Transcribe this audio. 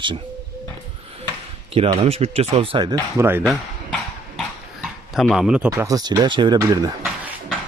İçin kiralamış. Bütçesi olsaydı burayı da tamamını topraksız çileğe çevirebilirdi.